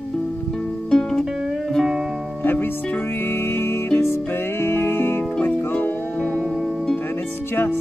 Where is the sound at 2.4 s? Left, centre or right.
Left.